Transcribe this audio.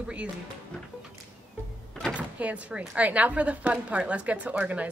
Super easy. Hands free. All right, now for the fun part. Let's get to organizing.